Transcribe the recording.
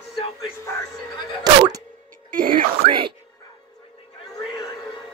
Selfish person I've ever Don't eat me! I really.